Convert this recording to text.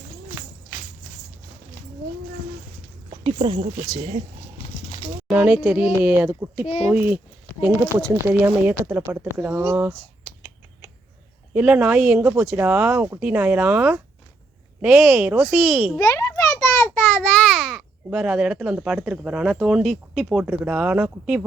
குட்டி புறா எங்கே போச்சு? நானே தெரியலையே. அது குட்டி போய் எங்கே போச்சுன்னு தெரியாமல் ஏக்கத்தில் படுத்துருக்குடா. இல்லை நாய் எங்கே போச்சுடா உன் குட்டி நாயெல்லாம்? டேய் ரோசி, பாரு, அந்த இடத்துல வந்து படுத்துருக்கு பாரு. ஆனால் தோண்டி குட்டி போட்டிருக்குடா. ஆனால் குட்டி.